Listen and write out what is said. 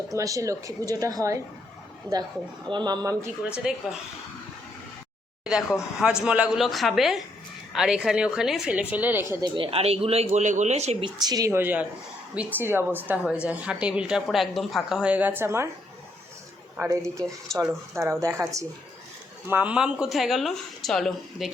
মাসে লক্ষ্মী পুজোটা হয়। দেখো আমার মাম্মাম কি করেছে দেখবা। দেখো হজমোলাগুলো খাবে আর এখানে ওখানে ফেলে ফেলে রেখে দেবে, আর এগুলোই গলে গলে সে বিচ্ছিরি হয়ে যায়, বিচ্ছিরি অবস্থা হয়ে যায়। আর টেবিলটার পরে একদম ফাঁকা হয়ে গেছে আমার। আর এদিকে চলো দাঁড়াও দেখাচ্ছি মাম্মাম কোথায় গেল, চলো দেখি।